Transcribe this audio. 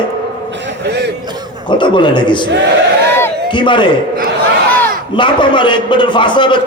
কথা বলে না কিছু। কি মারে? নাপা মারে। একবারের ফাঁসা।